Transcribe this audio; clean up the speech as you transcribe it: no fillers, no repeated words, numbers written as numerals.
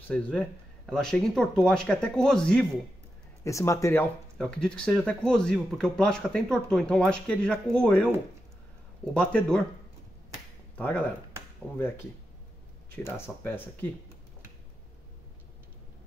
Vocês verem. Ela chega e entortou. Acho que é até corrosivo esse material. Eu acredito que seja até corrosivo, porque o plástico até entortou. Então acho que ele já corroeu o batedor. Tá, galera? Vamos ver aqui. Tirar essa peça aqui.